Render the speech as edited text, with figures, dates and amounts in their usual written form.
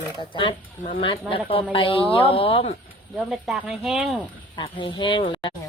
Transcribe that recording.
มัดมามัดแล้วก็ไปย้อม ย้อมไปตากให้แห้ง ตากให้แห้งแล้ว